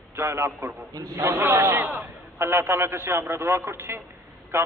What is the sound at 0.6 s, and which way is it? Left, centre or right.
Speech, right.